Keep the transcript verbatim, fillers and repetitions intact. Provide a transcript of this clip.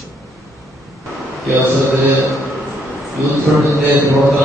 ഈ അവസരത്തിൽ യൂത്ത് ഫ്രണ്ടിന്റെ പ്രവർത്തന.